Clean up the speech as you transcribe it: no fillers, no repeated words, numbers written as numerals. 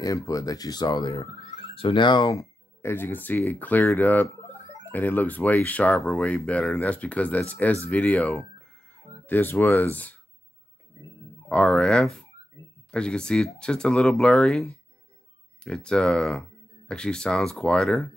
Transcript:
Input that you saw there. So now, as you can see, it cleared up and it looks way sharper, way better. And that's because that's SVideo. This was RF. As you can see, it's just a little blurry. It actually sounds quieter.